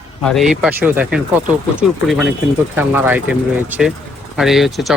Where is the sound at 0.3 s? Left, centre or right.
Centre.